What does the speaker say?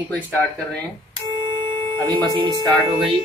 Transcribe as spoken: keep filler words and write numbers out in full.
को स्टार्ट कर रहे हैं। अभी मशीन स्टार्ट हो गई।